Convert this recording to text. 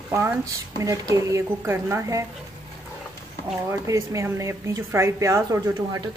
5 minute के लिए cook करना है। और फिर इसमें हमने अपनी जो फ्राइड प्याज और जो टमाटर।